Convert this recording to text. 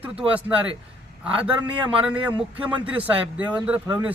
नेतृत्व असणारे आदरणीय माननीय मुख्यमंत्री साहेब देवेंद्र फडणवीस.